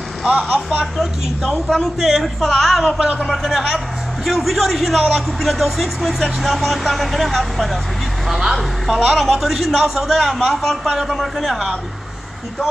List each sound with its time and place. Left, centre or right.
0.3 s speech: right
1.7 s a man's voice: centre
3.5 s a man's voice: centre